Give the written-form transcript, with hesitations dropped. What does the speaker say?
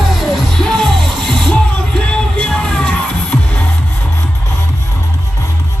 2, 1, 2, yeah!